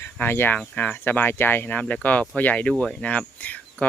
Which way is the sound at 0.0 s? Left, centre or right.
Left.